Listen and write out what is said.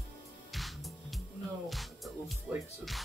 No, I got little flakes of